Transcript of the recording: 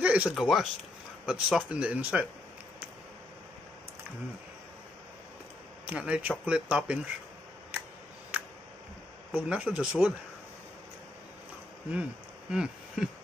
It's a gawas, but soft in the inside. Nga na chocolate toppings. Ug nasa sa sud.